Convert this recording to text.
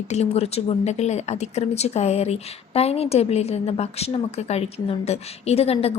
വീട്ടിലും കുറച്ച് ഗുണ്ടകൾ അതിക്രമിച്ച് കയറി ഡൈനിങ് ടേബിളിലിരുന്ന് ഭക്ഷണമൊക്കെ കഴിക്കുന്നുണ്ട്. ഇത് കണ്ട